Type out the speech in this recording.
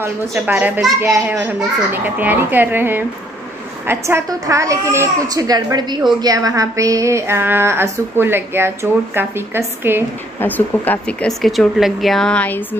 Almost अब 12 बज गया है और हम लोग सोने का तैयारी कर रहे हैं। अच्छा तो था, लेकिन एक कुछ गड़बड़ भी हो गया वहाँ पे। असू को लग गया चोट काफ़ी कस के, असू को काफ़ी कस के चोट लग गया आइज़।